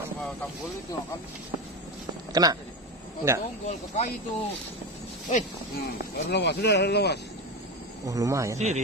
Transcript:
Tanggul itu kan. Kena? Enggak. Tunggul ke kayu itu. Baru lepas, sudah lepas. Oh, lumayan. Sini.